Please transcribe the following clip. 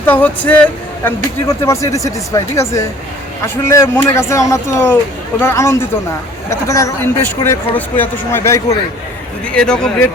তা হচ্ছে বিক্রি করতে পারছি, এটা স্যাটিসফাই, ঠিক আছে। আসলে মনে কাছে আমরা তো ওইভাবে আনন্দিত না, এত টাকা ইনভেস্ট করে, খরচ করে, এত সময় ব্যয় করে যদি এরকম রেট।